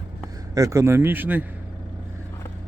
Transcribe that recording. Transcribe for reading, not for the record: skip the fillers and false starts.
Економічний.